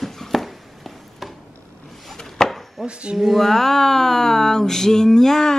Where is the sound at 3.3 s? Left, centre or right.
Centre.